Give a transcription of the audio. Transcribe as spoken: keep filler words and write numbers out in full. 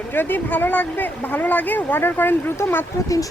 যদি ভালো লাগবে, ভালো লাগে অর্ডার করেন দ্রুত, মাত্র তিনশো।